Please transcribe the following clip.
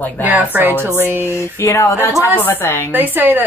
Like that. Yeah, afraid to leave. You know, that type of a thing. They say that.